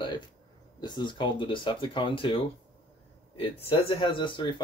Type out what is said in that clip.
Knife. This is called the Decepticon 2. It says it has S35.